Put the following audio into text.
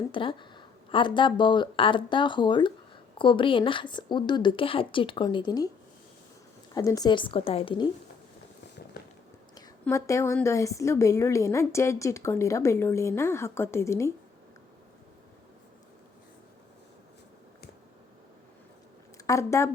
ನಂತರ ಅರ್ಧ ಹೋಳು ಕೊಬ್ಬರಿಯನ್ನು ಉದ್ದುದ್ದಕ್ಕೆ ಹಚ್ಚಿಟ್ಕೊಂಡಿದ್ದೀನಿ, ಅದನ್ನು ಸೇರಿಸ್ಕೊತಾ ಇದ್ದೀನಿ. ಮತ್ತು ಒಂದು ಹೆಸಲು ಬೆಳ್ಳುಳ್ಳಿಯನ್ನು ಜಜ್ಜಿಟ್ಕೊಂಡಿರೋ ಬೆಳ್ಳುಳ್ಳಿಯನ್ನು ಹಾಕ್ಕೋತಿದ್ದೀನಿ. ಅರ್ಧ.